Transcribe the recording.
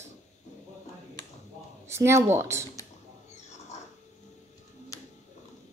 So now what?